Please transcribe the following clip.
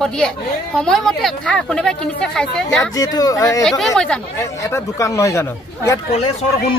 দিয়ে সময়মতে খা, কোনোবাই কিনিছে, খাইছে। ইয়াত যিহেতু এইটোৱে মই জানো। এটা দোকান নহয় জানো, ইয়াত কলেজৰ।